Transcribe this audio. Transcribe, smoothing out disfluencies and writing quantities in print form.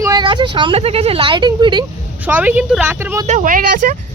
হয়ে গেছে, সামনে থেকে যে লাইটিং ফিটিং সবই কিন্তু রাতের মধ্যে হয়ে গেছে।